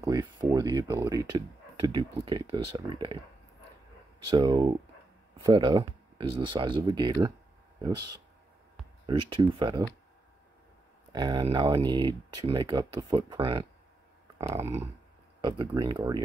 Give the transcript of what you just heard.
For the ability to duplicate this every day. So Fetta is the size of a gator. Yes, there's two Fetta. And now I need to make up the footprint of the Green Guardian.